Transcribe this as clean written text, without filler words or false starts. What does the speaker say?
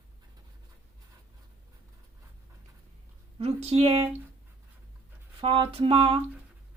Rukiye, Fatma.